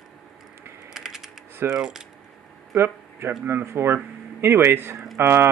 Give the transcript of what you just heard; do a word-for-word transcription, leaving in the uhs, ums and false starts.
So, oop, dropping on the floor. Anyways, uh,